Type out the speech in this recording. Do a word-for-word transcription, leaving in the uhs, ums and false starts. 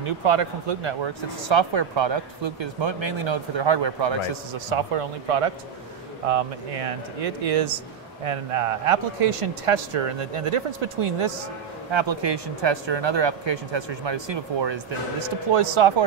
New product from Fluke Networks. It's a software product. Fluke is mainly known for their hardware products. Right. This is a software-only product, um, and it is an uh, application tester. And the, and the difference between this application tester and other application testers you might have seen before is that this deploys software.